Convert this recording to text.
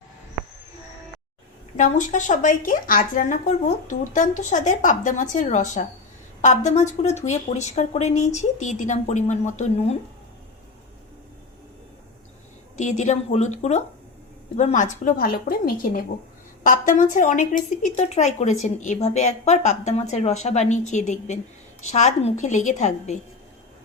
নমস্কার সবাইকে, আজ রান্না করব দুর্দান্ত স্বাদের পাবদা মাছের রসা। পাবদা মাছগুলো ধুয়ে পরিষ্কার করে নিয়েছি, দিয়ে দিলাম পরিমাণ মতো নুন, দিয়ে দিলাম হলুদ গুঁড়ো। এবার মাছগুলো ভালো করে মেখে নেব। পাবদা মাছের অনেক রেসিপি তো ট্রাই করেছেন, এভাবে একবার পাবদা মাছের রসা বানিয়ে খেয়ে দেখবেন, স্বাদ মুখে লেগে থাকবে।